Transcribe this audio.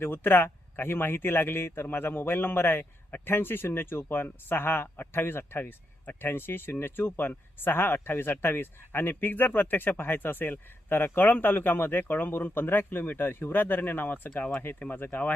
उतरा. काही माहिती लागली तर माझा मोबाईल नंबर आहे 8805462828, 8805462828. आणि पीक जर प्रत्यक्ष पाहायचं असेल तर कळंब तालुक्यामध्ये कळंबवरून 15 किलोमीटर हिवरा दरणे नावाचं गाव आहे, ते माझं गाव आहे.